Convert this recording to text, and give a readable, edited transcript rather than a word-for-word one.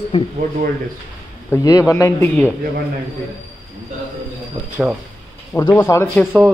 वो dual disc. तो ये 190 की है? ये 190। अच्छा, और जो वो 650।